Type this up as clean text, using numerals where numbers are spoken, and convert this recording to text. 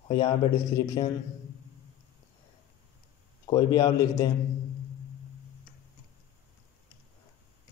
और यहाँ पे डिस्क्रिप्शन कोई भी आप लिख दें।